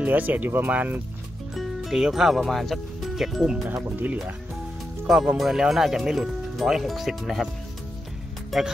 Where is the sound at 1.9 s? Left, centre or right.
Centre.